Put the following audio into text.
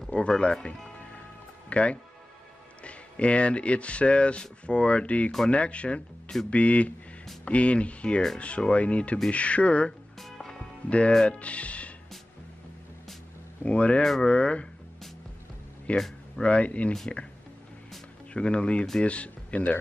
overlapping. Okay, and it says for the connection to be in here, so I need to be sure that whatever here, right in here. So we're gonna leave this in there.